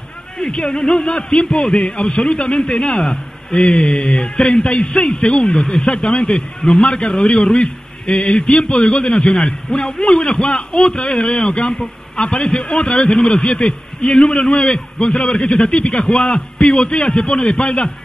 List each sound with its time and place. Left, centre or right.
0.7 s a man's voice: centre
5.4 s a man's voice: centre